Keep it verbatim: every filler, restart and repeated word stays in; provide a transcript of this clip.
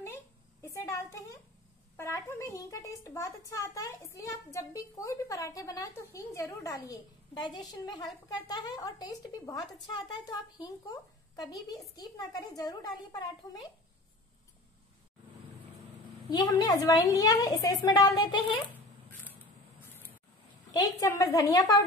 इसे डालते हैं। पराठों में हींग का टेस्ट बहुत अच्छा आता है, इसलिए आप जब भी कोई भी पराठे बनाएं तो हींग जरूर डालिए। डाइजेशन में हेल्प करता है और टेस्ट भी बहुत अच्छा आता है। तो आप हींग को कभी भी स्किप ना करें, जरूर डालिए पराठों में। ये हमने अजवाइन लिया है, इसे इसमें डाल देते हैं। एक चम्मच धनिया पाउडर।